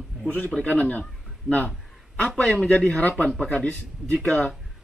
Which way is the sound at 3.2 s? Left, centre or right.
Centre.